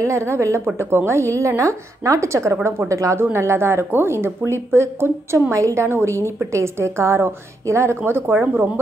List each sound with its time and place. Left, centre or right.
0.0 s a woman's voice: right
3.3 s a woman's voice: right